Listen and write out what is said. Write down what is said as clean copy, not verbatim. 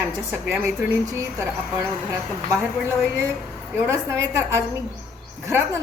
आमच्या सगळ्या मैत्रिणींची. तर आपण घरातनं बाहेर पडलं पाहिजे. एवढंच नव्हे तर आज मी घरातनं.